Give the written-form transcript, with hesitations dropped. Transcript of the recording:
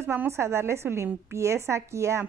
Vamos a darle su limpieza aquí a